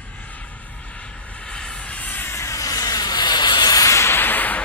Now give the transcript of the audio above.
(no speech)